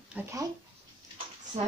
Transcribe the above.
Okay, so.